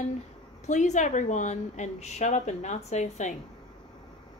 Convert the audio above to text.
Please everyone and shut up and not say a thing.